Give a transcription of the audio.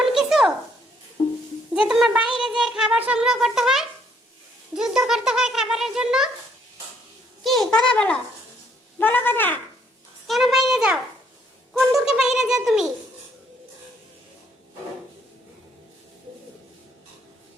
কিছু যে তোমার বাইরে যে খাবার সংগ্রহ করতে হয়, যুদ্ধ করতে হয় খাবারের জন্য? কি কথা বলো, বলো কথা। কেন বাইরে যাও? কোন দুঃখে বাইরে যাও তুমি?